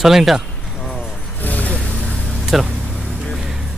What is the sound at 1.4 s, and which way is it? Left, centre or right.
Vehicle, left.